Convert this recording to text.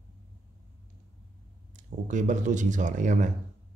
Ok, bắt đầu tôi chỉnh sửa lại anh em này.